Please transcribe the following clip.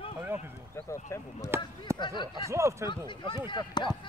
Hab ich auch gesehen. Ich dachte auf Tempo, Müller. Ach so, auf Tempo. Ach so, ich dachte, ja.